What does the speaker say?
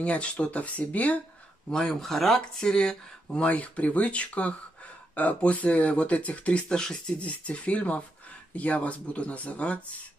Менять что-то в себе, в моем характере, в моих привычках. После вот этих 360 фильмов я вас буду называть.